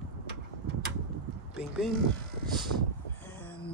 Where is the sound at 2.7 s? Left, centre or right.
Right.